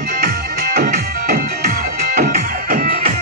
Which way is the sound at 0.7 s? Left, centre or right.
Right.